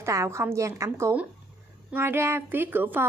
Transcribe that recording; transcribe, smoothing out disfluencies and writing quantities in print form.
Tạo không gian ấm cúng. Ngoài ra, phía cửa phòng.